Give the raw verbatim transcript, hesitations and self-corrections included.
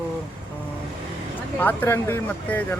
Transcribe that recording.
ಆ, ಪಾತ್ರೆ ಅಂಗಡಿ ಮತ್ತು.